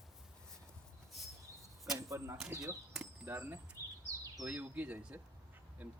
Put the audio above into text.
કંઈ પર નાખી દો દાળને તો એ ઉગી જાય છે એમ.